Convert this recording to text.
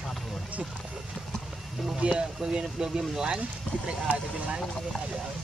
បើវាមិនឡើងគេត្រេកឲ្យតែវាឡើងវាអាចឲ្យ។